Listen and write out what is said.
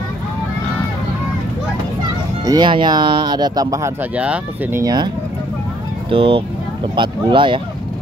Ini hanya ada tambahan saja kesininya untuk tempat gula ya.